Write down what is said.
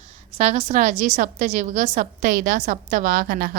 சகசிராஜி சப்தஜிவுக சப்தைதா சப்தவாகனக.